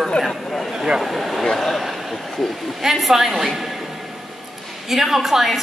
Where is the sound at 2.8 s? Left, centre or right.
Centre.